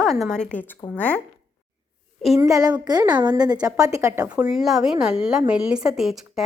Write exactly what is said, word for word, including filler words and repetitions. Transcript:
அந்த மாதிரி தேய்ச்சிக்கோங்க. இந்த அளவுக்கு நான் வந்து அந்த சப்பாத்தி கட்டை ஃபுல்லாகவே நல்லா மெல்லிசாக தேய்ச்சிக்கிட்டேன்.